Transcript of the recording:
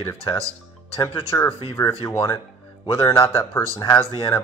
Test, temperature or fever if you want it, whether or not that person has the antibody.